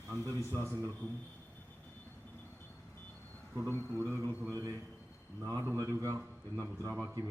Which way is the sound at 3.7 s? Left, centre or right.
Right.